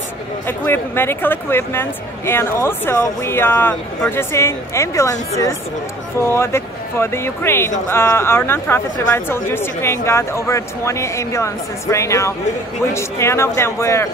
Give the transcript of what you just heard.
Medical equipment, and also we are purchasing ambulances for the Ukraine. Our nonprofit Revive Soldiers Ukraine got over 20 ambulances right now, which 10 of them were